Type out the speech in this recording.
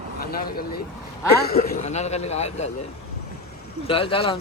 अनारकली. हा? अनारकली गायब झाले. चल चल.